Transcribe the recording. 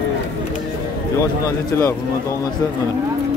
Yosh xunojinchalar, hurmatli obunachilar, mana.